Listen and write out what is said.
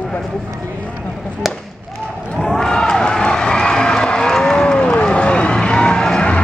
Bala bukti.